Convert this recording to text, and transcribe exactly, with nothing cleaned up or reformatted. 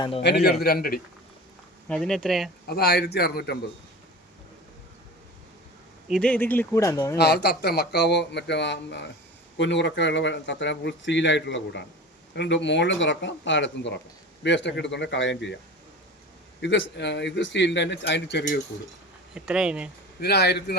അതിന്റെ ചെറുത് രണ്ടടി. അതിനെത്രയാ? അത് ആയിരത്തി അറുന്നൂറ്റമ്പത്. ഇത് ഇത് കിളിക്കൂടാന്ന് തോന്നുന്നു. ആ, അത് തത്ത മക്കാവോ മറ്റേ ആ, ആ, കൊന്നൂറൊക്കെ ഉള്ള തത്ത ഫുൾ സ്റ്റീലായിട്ടുള്ള കൂടാണ്. രണ്ട് മുകളിൽ തുറക്കാം, താഴത്തും തുറക്കാം. വേസ്റ്റൊക്കെ എടുത്തോണ്ട് കളയുകയും ചെയ്യാം. ഇത് സ്- ആ, ഇത് സ്റ്റീലിന്റെ തന്നെ അതിന്റെ ചെറിയൊരു കൂട്. എത്രയാ ഇതിന്? ഇതിന് ആയിരത്തി.